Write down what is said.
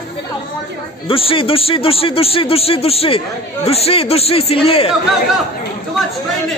Души, души, души, души, души, души. Души, души сильнее. Go, go, go. Come on, straighten it.